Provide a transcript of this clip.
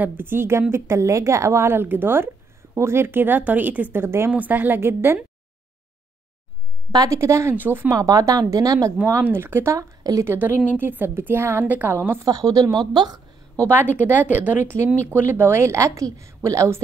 تثبتيه جنب التلاجة أو على الجدار، وغير كده طريقة استخدامه سهلة جدا. بعد كده هنشوف مع بعض عندنا مجموعة من القطع اللي تقدري ان انتي تثبتيها عندك على مصفى حوض المطبخ، وبعد كده تقدري تلمي كل بواقي الأكل والاوساخ.